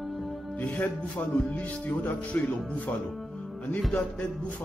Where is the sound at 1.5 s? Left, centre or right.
Left.